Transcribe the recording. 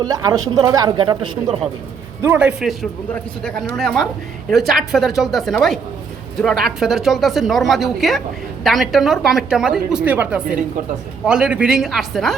করলে আরো সুন্দর হবে, আরো গেটআপটা সুন্দর হবে। দুটোটাই ফ্রেশ রুট বন্ধুরা, কিছু দেখানো নেই আমার। এটা হচ্ছে 8 ফেদার চলতেছে না ভাই? জোড়াটা 8 ফেদার চলতেছে, নর্মাদি উকে, ডানেরটা নর বামেরটা মাদি, বুঝতেই পারতেছে। অলরেডি ব্রিডিং আসছে না?